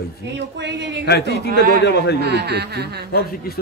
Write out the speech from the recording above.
হ্যাঁ, তিনটা দরজার মাথায় যেগুলো দেখতে পাচ্ছি সব শ্রীকৃষ্ণ।